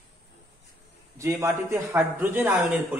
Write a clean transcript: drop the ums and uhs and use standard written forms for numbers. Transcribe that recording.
যে মাটিতে হাইড্রোজেন আয়নের